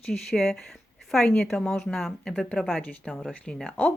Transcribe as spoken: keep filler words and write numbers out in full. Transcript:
Się, fajnie to można wyprowadzić tą roślinę.